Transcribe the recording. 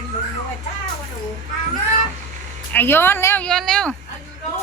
อ่ะโยนเร็วโยนเร็ว